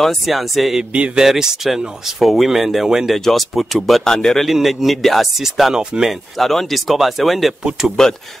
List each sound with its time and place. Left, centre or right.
0.0 s speech: centre
0.9 s speech: right
1.2 s speech: centre
4.0 s speech: centre
4.5 s speech: centre
5.7 s speech: centre
6.3 s speech: centre
8.0 s speech: centre